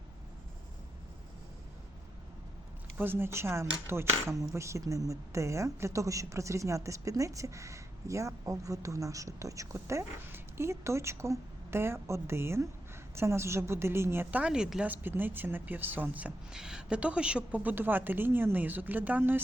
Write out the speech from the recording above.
Позначаємо точками вихідними Т. Для того, щоб розрізняти спідниці, я обведу нашу точку Т і точку Т1. Це у нас вже буде лінія талії для спідниці напівсонце. Для того, щоб побудувати лінію низу для даної